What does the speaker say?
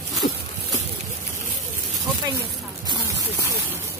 Open చేస్తాను.